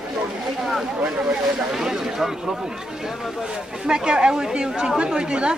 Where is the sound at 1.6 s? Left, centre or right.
Centre.